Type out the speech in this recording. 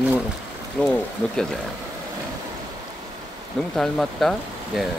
느껴져요. 예. 너무 닮았다? 예.